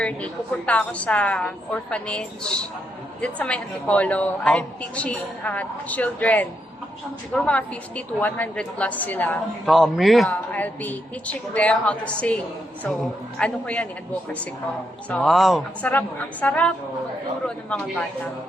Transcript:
Journey, pupunta ako sa orphanage dito sa may Antipolo. I'm teaching children. Siguro mga 50 to 100 plus sila. Dami. I'll be teaching them how to sing. So, ano ko yan, eh, advocacy ko. So, ang sarap magturo ng mga bata.